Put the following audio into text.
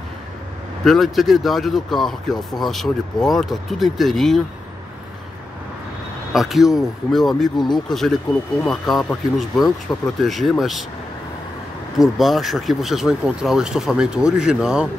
Pela integridade do carro aqui, ó, forração de porta, tudo inteirinho. Aqui o meu amigo Lucas, ele colocou uma capa aqui nos bancos para proteger, mas por baixo aqui vocês vão encontrar o estofamento original.